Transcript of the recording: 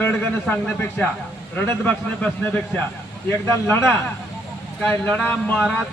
रडगाणं सांगण्यापेक्षा, रडत बसण्यापेक्षा एकदा लढा, काय लढा, मारा.